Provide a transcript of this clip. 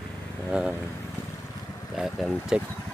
Nah, kita akan cek.